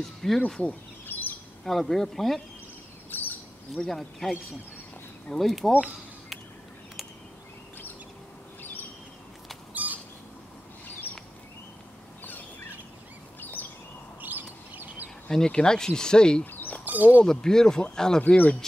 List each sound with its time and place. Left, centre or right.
0.0 s speech: centre
1.0 s bird: left
1.6 s speech: centre
3.1 s bird: left
3.7 s speech: centre
9.8 s bird: right
11.1 s a sound: left
12.2 s bird: left
14.2 s bird: right
15.2 s speech: centre
16.8 s speech: right
17.2 s speech: centre
18.2 s speech: left